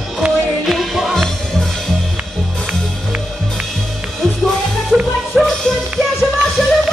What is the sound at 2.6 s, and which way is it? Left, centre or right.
Music, right.